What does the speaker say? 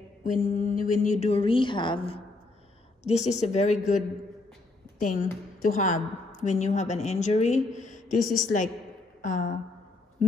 When you do rehab, this is a very good thing to have when you have an injury. This is like